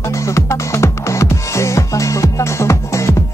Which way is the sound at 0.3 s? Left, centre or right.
Left.